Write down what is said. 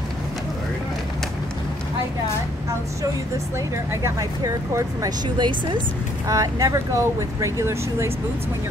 Sorry. I'll show you this later. I got my paracord for my shoelaces. Never go with regular shoelace boots when you're